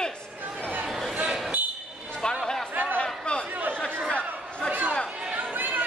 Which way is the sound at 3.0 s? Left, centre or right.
Left.